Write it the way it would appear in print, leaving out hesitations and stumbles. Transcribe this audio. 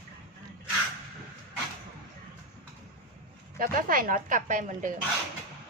แล้วก็ใส่น็อตกลับไปเหมือนเดิม